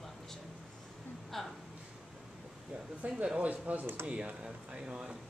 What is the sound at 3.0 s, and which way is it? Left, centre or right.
Speech, right.